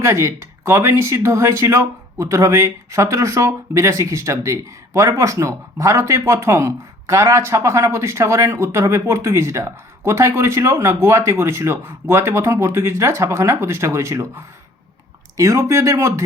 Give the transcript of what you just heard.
Gadget কবে নিষিদ্ধ হয়েছিল? উত্তর হবে 1782 খ্রিস্টাব্দে। পরের প্রশ্ন, ভারতে প্রথম কারা ছাপাখানা প্রতিষ্ঠা করেন? উত্তর হবে পর্তুগিজরা। কোথায় করেছিল? না গোয়াতে করেছিল। গোয়াতে প্রথম পর্তুগিজরা ছাপাখানা প্রতিষ্ঠা করেছিল। ইউরোপীয়দের মধ্যে।